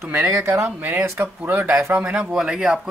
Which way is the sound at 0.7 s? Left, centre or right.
Right.